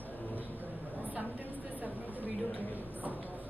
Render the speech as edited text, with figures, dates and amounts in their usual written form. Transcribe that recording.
Sometimes they submit the video clippings.